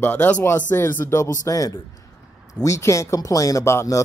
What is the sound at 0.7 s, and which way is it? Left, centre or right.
Speech, left.